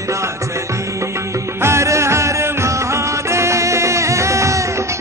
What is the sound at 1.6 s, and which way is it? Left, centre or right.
Music, right.